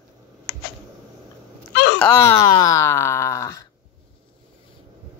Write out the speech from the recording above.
Ah!